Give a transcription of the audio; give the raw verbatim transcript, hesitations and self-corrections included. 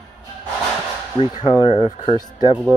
Recolor of Cursed Devilo.